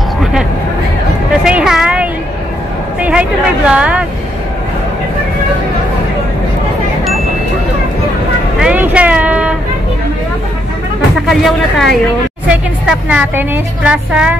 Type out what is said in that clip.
So say hi! Say hi to my vlog! Ayun siya! Nasa Callao na tayo. Second stop natin is Plaza.